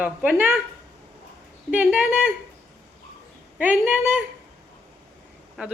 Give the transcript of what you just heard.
പൊന്നാ, ഇതെന്താണ്? എന്നാണ് അത്?